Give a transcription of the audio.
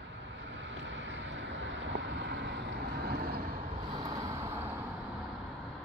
(no speech)